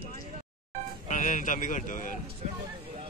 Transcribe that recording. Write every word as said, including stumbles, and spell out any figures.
तंबी कर दो यार।